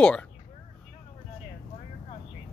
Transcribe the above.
We don't know where that is. What are your cross streets?